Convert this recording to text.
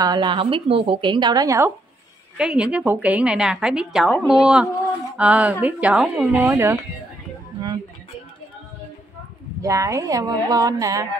Là không biết mua phụ kiện đâu đó nha Út. Những cái phụ kiện này nè phải biết chỗ mua. Biết chỗ mua mới được. Ừ. Giải von nè.